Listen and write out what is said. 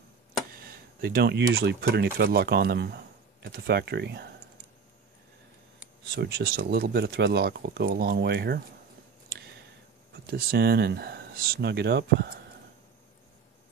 They don't usually put any threadlock on them at the factory. So just a little bit of threadlock will go a long way here. Put this in and snug it up.